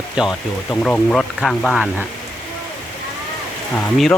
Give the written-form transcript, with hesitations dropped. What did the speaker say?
จอดอยู่ตรงโรงรถข้างบ้านฮะ มีรถ